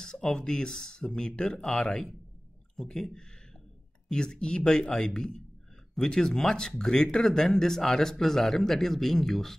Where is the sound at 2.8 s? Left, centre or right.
Centre.